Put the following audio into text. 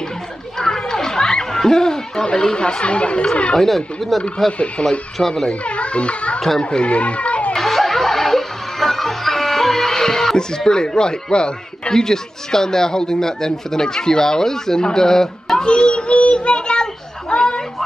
I can't believe how small that is. I know, but wouldn't that be perfect for like travelling and camping and... This is brilliant. Right, well, you just stand there holding that then for the next few hours and... TV video.